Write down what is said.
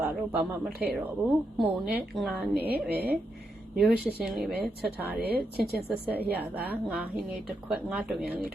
တော့ဘာမှမထည့်တော့ဘူး။မှိုနဲ့ငါးနဲ့ပဲရိုးရှင်းရှင်းလေးပဲချက်ထားတယ်ချင်းချင်းဆက်ဆက်အရသာငါးဟင်းလေးတစ်ခွက်ငါးတုံရံလေး။